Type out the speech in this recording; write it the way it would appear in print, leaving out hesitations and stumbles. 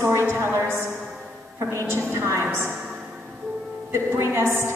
Storytellers from ancient times that bring us.